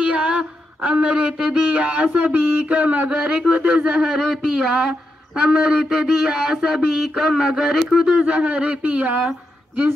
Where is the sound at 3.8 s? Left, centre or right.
Centre.